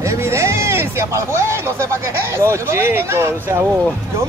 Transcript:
Evidencia para el juez, no sepa qué es eso. No, chicos, o sea, vos. Yo